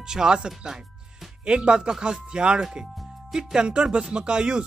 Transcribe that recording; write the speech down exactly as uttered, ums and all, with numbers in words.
जा सकता है। एक बात का खास ध्यान रखें कि टंकण भस्म का यूज।